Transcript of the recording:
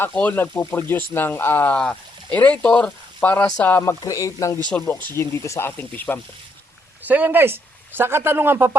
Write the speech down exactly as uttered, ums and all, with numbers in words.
Ako nagpo-produce ng ah, aerator para sa mag-create ng dissolved oxygen dito sa ating fish pond. So yun guys, sa katanungan pa.